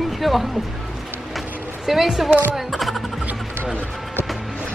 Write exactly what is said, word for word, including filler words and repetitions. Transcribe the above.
Ginawa mo. Si May subukan. Ano?